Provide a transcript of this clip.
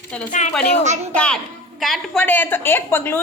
ચલો, શું પડ્યું? કાટ. કાટ પડે તો એક પગલું.